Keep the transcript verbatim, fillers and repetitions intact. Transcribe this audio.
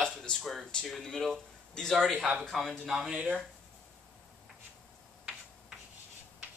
Left with the square root two in the middle. These already have a common denominator.